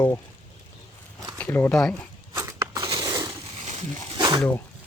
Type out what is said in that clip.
กิโลได้ กิโล